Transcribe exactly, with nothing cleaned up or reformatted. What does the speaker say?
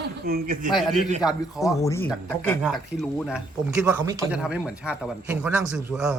ไม่อันนี้คือการวิเคราะห์ โอ้โหนี่ จาก เขาเก่งอะ จากที่รู้นะ ผมคิดว่าเขาไม่เก่ง เขาจะทำให้เหมือนชาติตะวันตก เห็นเขานั่งสืบสวนเออ